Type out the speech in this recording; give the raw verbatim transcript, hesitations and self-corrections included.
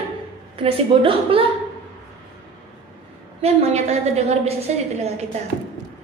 Generasi bodoh pula. Memang nyatanya terdengar biasa saja di telinga kita.